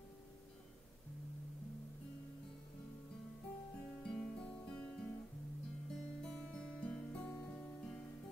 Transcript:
(no speech)